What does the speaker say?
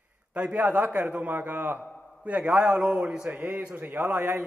Ta ei pea takerduma ka kuidagi ajaloolise Jeesuse jalajälgede.